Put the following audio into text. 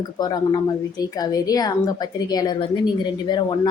போகிறாங்க நம்ம விஜய் காவேரி. அங்கே பத்திரிகையாளர் வந்து நீங்கள் ரெண்டு பேரும் ஒன்றா.